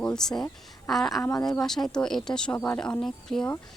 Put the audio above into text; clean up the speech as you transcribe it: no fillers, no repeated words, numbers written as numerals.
বলছে। আর আমাদের বাসায় তো এটা সবার অনেক প্রিয়।